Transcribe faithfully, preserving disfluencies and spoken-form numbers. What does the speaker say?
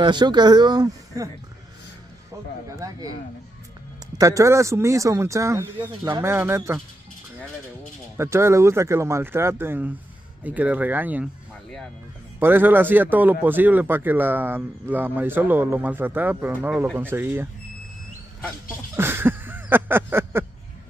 La yuca, digo. Tachuela es sumiso, mucha. La mera neta. A Tachuela le gusta que lo maltraten y que le regañen. Por eso él hacía todo lo posible para que la, la Marisol lo, lo maltratara, pero no lo conseguía.